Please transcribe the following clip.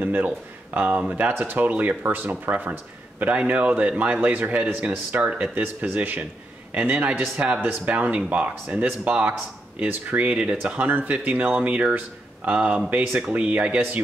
The middle. That's a totally a personal preference. But I know that my laser head is going to start at this position. And then I just have this bounding box, and this box is created, it's 150 millimeters. Basically, I guess you